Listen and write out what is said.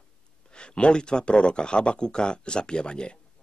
Molitva proroka Habakuka za pjevanje.